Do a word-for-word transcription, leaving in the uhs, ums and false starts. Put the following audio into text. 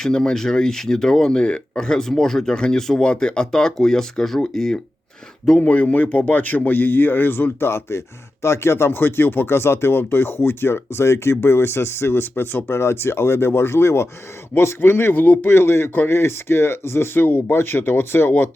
Не менш героїчні дрони зможуть організувати атаку, я скажу, і думаю, ми побачимо її результати. Так, я там хотів показати вам той хутір, за який билися сили спецоперації, але неважливо. Москвини влупили корейське З С У. Бачите, оце от.